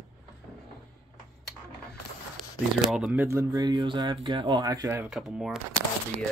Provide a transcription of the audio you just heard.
These are all the Midland radios I've got. Well, actually, I have a couple more. The